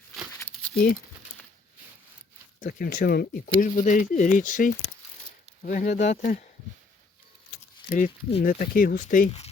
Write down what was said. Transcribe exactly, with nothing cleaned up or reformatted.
І таким чином і кущ буде рідший виглядати, не такий густий.